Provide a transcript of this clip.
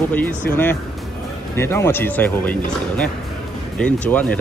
方がいいですよね。値段は小さい方がいいんですけどね。レンチョは値段。